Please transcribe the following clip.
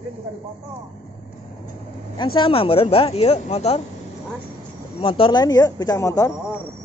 Kan sama meureun, Bah, ieu motor. Hah? Motor lain ieu, becak motor.